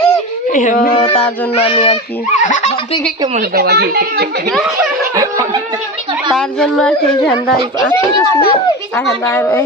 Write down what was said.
তো তার জন্য আমি আর কি, তার জন্য আর কি এই যে হেন্দা আটকাইতেছি আর হেন্দা।